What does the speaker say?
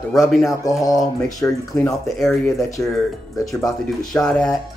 The rubbing alcohol, make sure you clean off the area that you're about to do the shot at.